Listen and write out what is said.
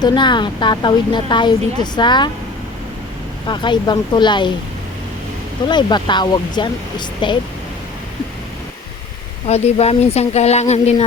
Ito na, tatawid na tayo dito sa kakaibang tulay. Tulay ba tawag dyan? Step? O, di ba? Minsan kailangan din.